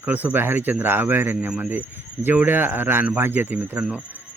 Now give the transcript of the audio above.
कळसुबाई हरिश्चंद्र अभयारण्यामध्ये जेवढ्या रानभाज्या आहेत मित्रांनो.